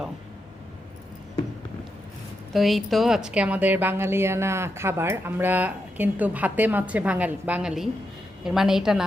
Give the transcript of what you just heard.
তো এই তো আজকে আমাদের বাঙালিয়ানা খাবার। আমরা কিন্তু ভাতে মাছে বাঙালি, এর মানে এটা না।